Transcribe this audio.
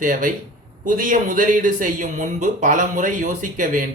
தேவை. புதிய முதலீடு செய்யும் முன்பு பல முறை யோசிக்க வேண்டும்.